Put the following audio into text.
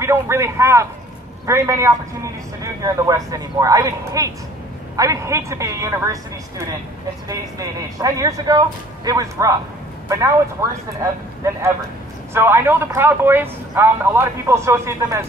We don't really have very many opportunities to do here in the West anymore. I would hate to be a university student in today's day and age. 10 years ago, it was rough, but now it's worse than ever. So I know the Proud Boys, a lot of people associate them as